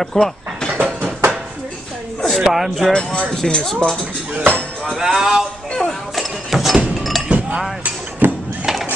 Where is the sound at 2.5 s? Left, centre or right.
Centre.